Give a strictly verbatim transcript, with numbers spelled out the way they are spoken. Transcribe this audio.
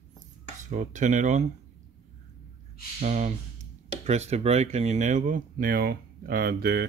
So turn it on, um, press the brake and enable. Now uh, the